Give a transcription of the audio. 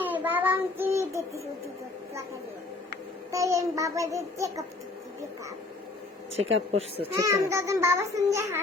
বাবা আমাকে নিয়ে যেতে টাকা দিয়ে, তাই আমি বাবাদের চেক আপ করছি, check up. Check up করছো? চেক হ্যাঁ, আমি তখন বাবার সঙ্গে।